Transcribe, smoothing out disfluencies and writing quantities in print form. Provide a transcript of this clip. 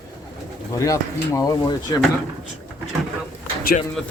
Wariatki małe, moje ciemne. Ciemne, ciemne.